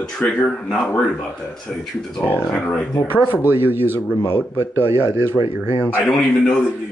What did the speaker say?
The trigger, I'm not worried about that. To tell you the truth, it's all kind of right there. Well, preferably you use a remote, but yeah, it is right at your hands. I don't even know that you.